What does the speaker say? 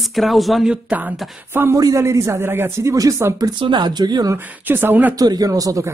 Scrauso anni 80, fa morire dalle risate, ragazzi. Tipo ci sta un personaggio che io non... Ci sta un attore che io non lo so.